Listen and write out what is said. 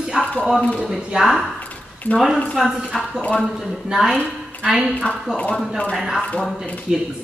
Abgeordnete mit Ja, 29 Abgeordnete mit Nein, ein Abgeordneter oder eine Abgeordnete enthielten sich.